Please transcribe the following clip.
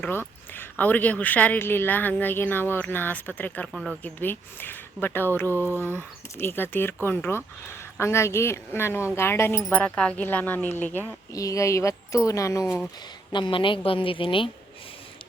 ಅವ್ರಿಗೆ ಹುಷಾರಿರಲಿಲ್ಲ, ಹಾಗಾಗಿ ನಾವು ಅವ್ರನ್ನ ಆಸ್ಪತ್ರೆಗೆ ಕರ್ಕೊಂಡು ಹೋಗಿದ್ವಿ. ಬಟ್ ಅವರು ಈಗ ತೀರ್ಕೊಂಡ್ರು. ಹಂಗಾಗಿ ನಾನು ಗಾರ್ಡನಿಗೆ ಬರೋಕ್ಕಾಗಿಲ್ಲ ನಾನು ಇಲ್ಲಿಗೆ. ಈಗ ಇವತ್ತು ನಾನು ನಮ್ಮ ಮನೆಗೆ ಬಂದಿದ್ದೀನಿ.